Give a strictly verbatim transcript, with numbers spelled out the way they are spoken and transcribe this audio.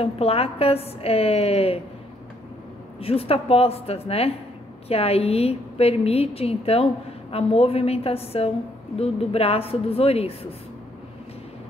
São placas é, justapostas, né? Que aí permite, então, a movimentação do, do braço dos ouriços.